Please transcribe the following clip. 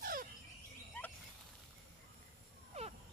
(no speech)